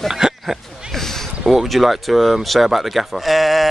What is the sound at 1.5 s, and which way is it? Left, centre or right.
Speech, centre.